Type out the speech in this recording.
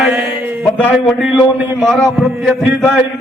બધાય વડીલોની મારા પ્રત્યેથી જાય.